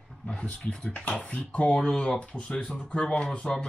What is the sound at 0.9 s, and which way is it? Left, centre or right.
Speech, left.